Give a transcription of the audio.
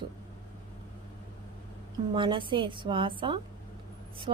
మనసే శ్వాస.